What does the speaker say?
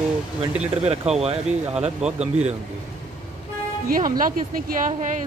Ventilator पे रखा हुआ है, अभी हालत बहुत गंभीर है उनकी। ये हमला किसने किया है?